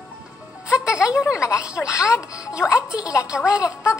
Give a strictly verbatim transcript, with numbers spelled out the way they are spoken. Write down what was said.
فالتغير المناخي الحاد يؤدي إلى كوارث طبيعية.